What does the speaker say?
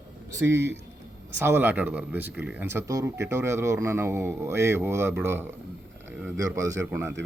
C, ಸಾವಲ್ಲಿ ಆಟ ಆಡಬಾರ್ದು basically. And ಸತ್ತವರು ಕೆಟ್ಟವರೇ ಆದರೂ ಅವ್ರನ್ನ ನಾವು ಏ ಹೋದ ಬಿಡೋ, ದೇವ್ರ ಪಾದ ಸೇರ್ಕೊಂಡ ಅಂತೀವಿ.